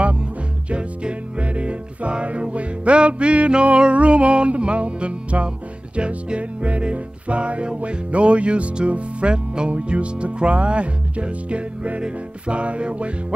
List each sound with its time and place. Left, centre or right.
0.0 s music: right
9.7 s speech: right